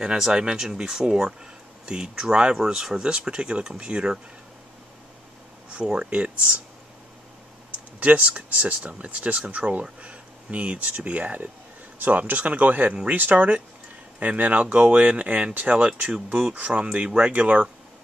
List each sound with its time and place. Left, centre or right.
0.0 s speech: centre
5.7 s speech: right
7.7 s computer keyboard: right
8.5 s speech: right